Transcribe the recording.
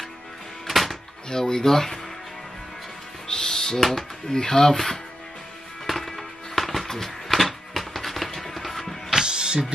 Here we go. So we have to sit.